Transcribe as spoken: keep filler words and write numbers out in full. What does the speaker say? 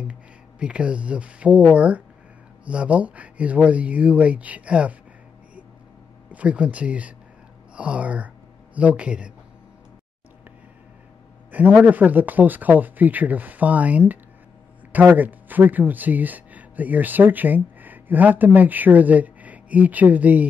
Because the four level is where the U H F frequencies are located. In order for the close call feature to find target frequencies that you're searching, you have to make sure that each of the